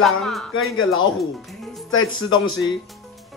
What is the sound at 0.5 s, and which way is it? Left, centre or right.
Speech, left.